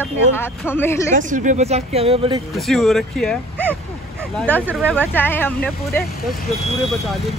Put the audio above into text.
अपने हाथों में 10 रुपये बचा के हमें बड़ी खुशी हो रखी है। 10 रुपये बचाए हमने पूरे। 10 रुपये पूरे बचा लिए।